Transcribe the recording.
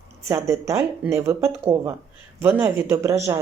Ця деталь не випадкова. Вона відображає